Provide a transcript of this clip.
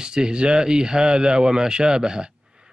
الاستهزاء هذا وما شابهه.